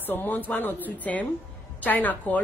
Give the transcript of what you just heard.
sɔm mɔnt, wan ɔ tu tɛm, China kɔl.